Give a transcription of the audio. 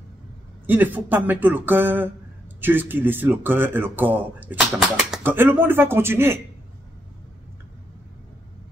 Il ne faut pas mettre le cœur. Tu risques de laisser le cœur et le corps et tu t'en vas. Et le monde va continuer.